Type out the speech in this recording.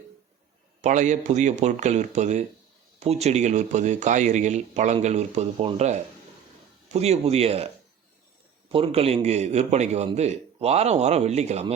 பழைய புதிய பொருட்கள் விற்பது, பூச்செடிகள் விற்பது, காய்கறிகள், பழங்கள் விற்பது போன்ற புதிய புதிய பொருட்கள் இங்கு விற்பனைக்கு வந்து வாரம் வாரம் வெள்ளிக்கிழமை.